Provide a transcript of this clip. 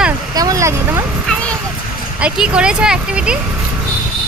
কেমন লাগলো তোমার? আর কি করেছো অ্যাক্টিভিটি?